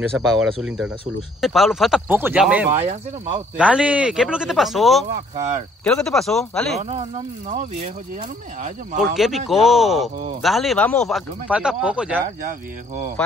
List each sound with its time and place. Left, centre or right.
0.1 s speech: centre
5.3 s speech: right
5.9 s speech: centre
6.8 s speech: right
9.0 s speech: centre